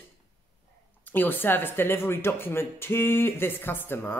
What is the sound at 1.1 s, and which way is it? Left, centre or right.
Speech, left.